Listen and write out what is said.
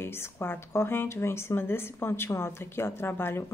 4 correntes, vem em cima desse pontinho alto aqui, ó, trabalho